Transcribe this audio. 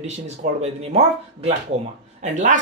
Condition is called by the name of glaucoma. And last.